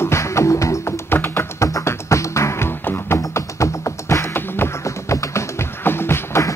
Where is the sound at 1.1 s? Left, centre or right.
Left.